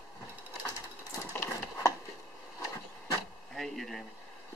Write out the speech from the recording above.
I hate you, Jamie.